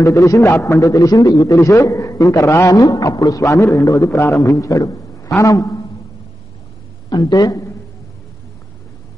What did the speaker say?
అంటే తెలిసింది, ఆత్మ అంటే తెలిసింది, ఇవి తెలిసే ఇంకా రాని అప్పుడు స్వామి రెండవది ప్రారంభించాడు. ధ్యానం అంటే.